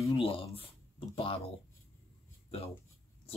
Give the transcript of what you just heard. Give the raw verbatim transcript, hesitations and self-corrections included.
Do love the bottle, though. It's